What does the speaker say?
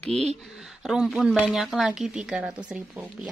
Rumpun banyak lagi Rp300.000.